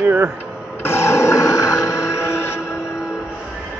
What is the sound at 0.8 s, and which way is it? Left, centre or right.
Music, left.